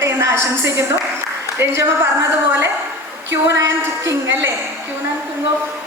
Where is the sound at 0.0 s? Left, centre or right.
Right.